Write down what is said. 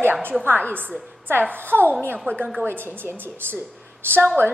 两句话意思在后面会跟各位浅显解释。声闻。